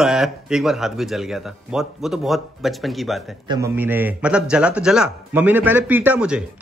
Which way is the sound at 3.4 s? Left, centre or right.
Centre.